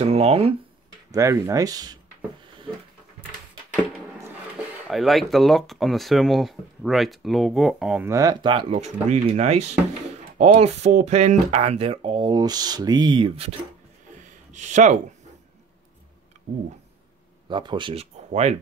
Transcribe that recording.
And long, very nice. I like the look on the Thermalright logo on there. That looks really nice. All four pinned and they're all sleeved. So, ooh, that pushes quite a